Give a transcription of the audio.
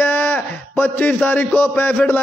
है। 25 तारीख को 65।